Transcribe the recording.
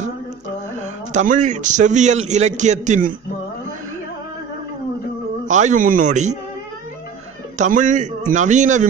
தமிழ் செவ்வியல் இலக்கியத்தின் ஆய்வு முன்னோடி, தமிழ் நவீன.